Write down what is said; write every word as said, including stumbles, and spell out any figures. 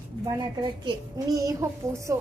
Van a creer que mi hijo puso.